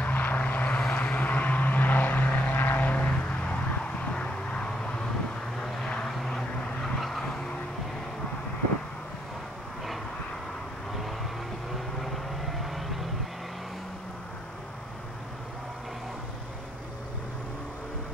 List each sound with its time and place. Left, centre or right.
0.0 s vehicle: left
2.8 s vehicle: left
4.1 s a sound: left
5.7 s vehicle: centre
12.0 s vehicle: centre